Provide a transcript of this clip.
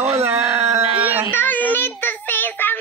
Hola. You don't need to say something.